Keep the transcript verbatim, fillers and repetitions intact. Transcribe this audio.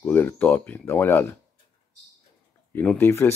Goleiro top, dá uma olhada. E não tem frescura.